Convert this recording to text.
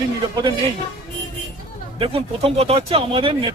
নিরাপদে নেই। দেখুন, প্রথম কথা হচ্ছে আমাদের।